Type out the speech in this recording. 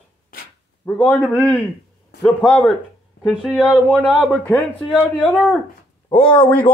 We're going to be the prophet can see out of one eye but can't see out of the other? Or are we going